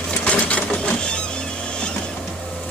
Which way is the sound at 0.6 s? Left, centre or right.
Left.